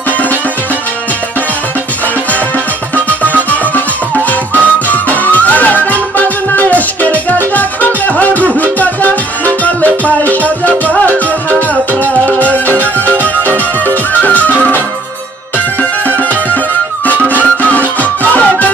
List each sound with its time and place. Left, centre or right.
4.8 s music: left
12.3 s music: left
17.1 s music: left